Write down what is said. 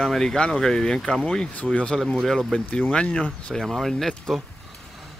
Americano que vivía en Camuy, su hijo se le murió a los 21 años, se llamaba Ernesto.